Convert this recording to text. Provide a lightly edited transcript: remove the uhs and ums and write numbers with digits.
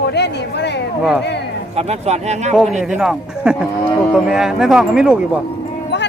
ได้นี่บ่ได้ ว่า ขับมันสอดแห้งงาม โคมนี่พี่น้อง ลูกตัวแม่ในท้องก็มีลูกอยู่บ่ บ่ทัน